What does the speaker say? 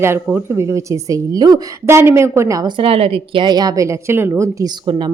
6 కోట్లు విలువ చేసే ఇల్లు. దాన్ని మేము కొన్ని అవసరాల రీత్యా 50 లక్షల లోన్ తీసుకున్నాం.